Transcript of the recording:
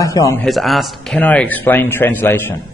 Hyong has asked, can I explain translation?